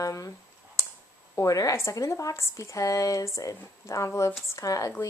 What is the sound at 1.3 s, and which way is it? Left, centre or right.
A woman's voice, left.